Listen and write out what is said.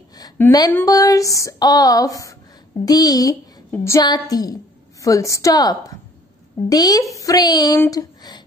Members of the Jati. Full stop. They framed